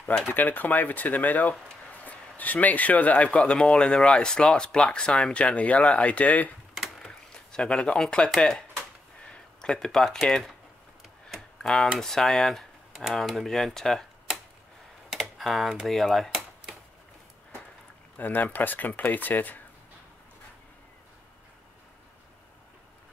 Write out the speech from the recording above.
Right, they're going to come over to the middle. Just make sure that I've got them all in the right slots. Black, cyan, magenta, yellow, I do. So I'm going to go unclip it, clip it back in, and the cyan, and the magenta, and the yellow. And then press completed.